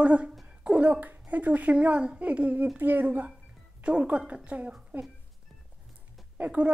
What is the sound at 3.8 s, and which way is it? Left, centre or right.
A woman's voice, right.